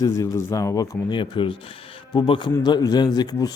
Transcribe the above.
Yıldızlama bakımını yapıyoruz. Bu bakımda üzerinizdeki bu